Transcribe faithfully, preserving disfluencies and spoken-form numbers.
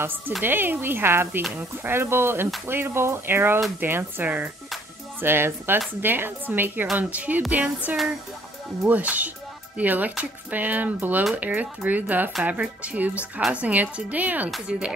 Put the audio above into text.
Today we have the incredible inflatable Aerodancer. It says, let's dance, make your own tube dancer. Whoosh. The electric fan blow air through the fabric tubes, causing it to dance. Do the